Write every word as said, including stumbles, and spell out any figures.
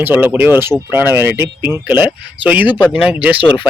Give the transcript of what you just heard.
சொல்லக்கூடிய ஒரு சூப்பரான variety pink colour. So இது பார்த்தீங்கன்னா ஜஸ்ட் ஒரு.